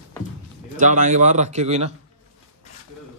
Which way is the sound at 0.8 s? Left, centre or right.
Right.